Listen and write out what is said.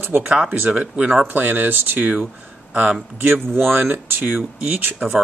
Multiple copies of it when our plan is to give one to each of our